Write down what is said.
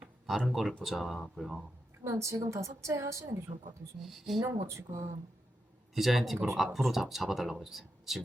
다른 거를 보자고요. 그러면 지금 다 삭제하시는 게 좋을 것 같아요. 지금 있는 거 지금 하고 디자인 팀 그럼 앞으로 잡아달라고 해주세요. 지금.